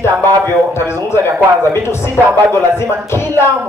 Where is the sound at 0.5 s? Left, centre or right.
Left.